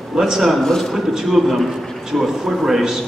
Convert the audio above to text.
Let's put the two of them to a foot race.